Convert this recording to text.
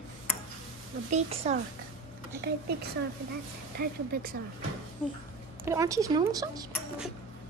A big shark. I got a big shark, and that's a big shark. But aren't these normal size?